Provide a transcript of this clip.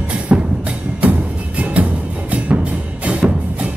(no speech)